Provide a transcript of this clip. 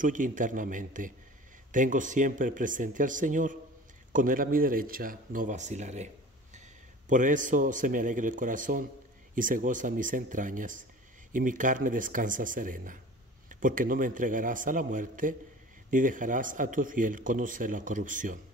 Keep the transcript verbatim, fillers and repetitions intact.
Internamente. Tengo siempre presente al Señor, con Él a mi derecha no vacilaré. Por eso se me alegra el corazón y se gozan mis entrañas, y mi carne descansa serena, porque no me entregarás a la muerte, ni dejarás a tu fiel conocer la corrupción.